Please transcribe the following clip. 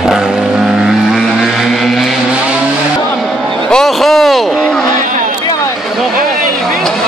¡Ojo!